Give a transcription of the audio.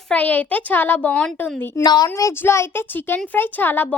Fry అయితే చాలా బాగుంటుంది. నాన్ వెజ్ లో అయితే చికెన్ ఫ్రై చాలా.